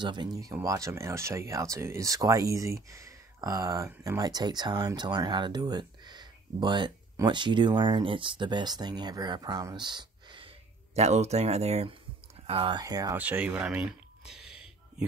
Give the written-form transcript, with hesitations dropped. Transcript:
Of it, and you can watch them and it'll show you how to. It's quite easy. It might take time to learn how to do it, but once you do learn, it's the best thing ever, I promise. That little thing right there, here, I'll show you what I mean. You